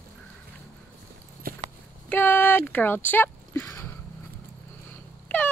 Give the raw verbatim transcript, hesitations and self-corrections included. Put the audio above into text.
Good girl, Chip.